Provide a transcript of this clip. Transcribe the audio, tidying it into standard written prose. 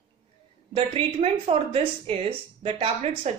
The treatment for this is the tablets such